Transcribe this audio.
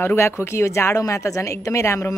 रुगाखोकी यो जाडोमा त झन् एकदमै राम्रो।